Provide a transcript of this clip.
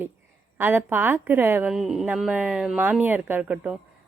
அதை பார்க்குற நம்ம மாமியாருக்காக இருக்கட்டும்.